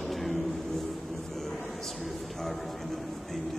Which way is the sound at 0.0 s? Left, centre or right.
Centre.